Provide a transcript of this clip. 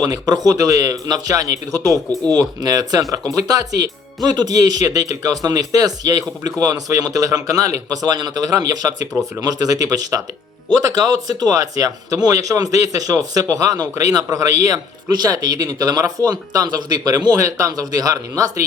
Проходили навчання і підготовку у центрах комплектації. Ну і тут є ще декілька основних тез, я їх опублікував на своєму телеграм-каналі. Посилання на телеграм є в шапці профілю, можете зайти почитати. Отака от ситуація. Тому, якщо вам здається, що все погано, Україна програє, включайте єдиний телемарафон, там завжди перемоги, там завжди гарний настрій.